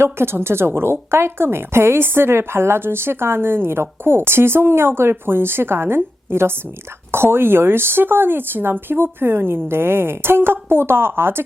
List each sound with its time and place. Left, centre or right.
0.0 s speech: right